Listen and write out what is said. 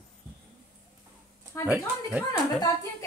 हाँ दिखाओ दिखाओ ना, बताती हूँ।